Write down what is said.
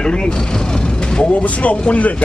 Obwo obusiru obukulinze.